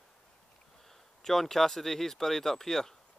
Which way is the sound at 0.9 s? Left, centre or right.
Centre.